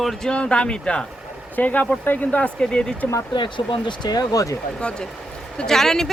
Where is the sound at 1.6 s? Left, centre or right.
Left.